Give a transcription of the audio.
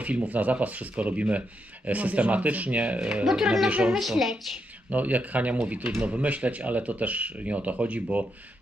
Filmów na zapas, wszystko robimy systematycznie. Bo trudno wymyśleć. No, jak Hania mówi, trudno wymyśleć, ale to też nie o to chodzi, bo